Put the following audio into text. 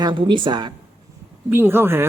ทางภูมิศาสตร์ วิ่งเข้าหา